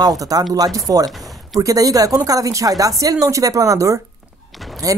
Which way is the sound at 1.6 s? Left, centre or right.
Right.